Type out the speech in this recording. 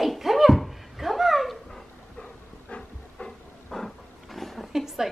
Hey, come here. Come on. He's like,